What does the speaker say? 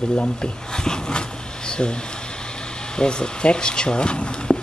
Be lumpy. So here's the texture.